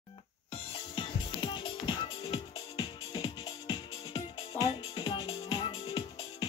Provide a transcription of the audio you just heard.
Bye.